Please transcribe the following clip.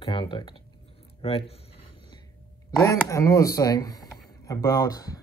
Contact, right? Then another thing about